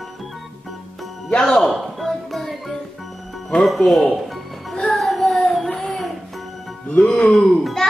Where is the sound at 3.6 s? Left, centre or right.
Centre.